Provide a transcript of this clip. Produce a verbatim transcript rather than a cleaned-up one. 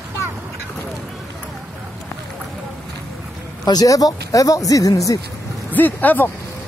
اجي ايفا ايفا زيد هنا، زيد زيد ايفا.